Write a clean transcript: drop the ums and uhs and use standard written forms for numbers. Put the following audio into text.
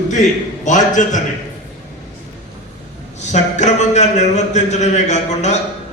వృత్తి బాధ్యతని సక్రమంగా నిర్వర్తించడమే కాకుండా.